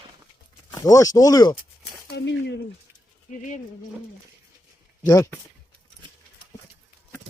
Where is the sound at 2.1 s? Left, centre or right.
Left.